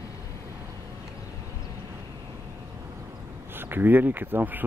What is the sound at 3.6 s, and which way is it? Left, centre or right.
Speech, right.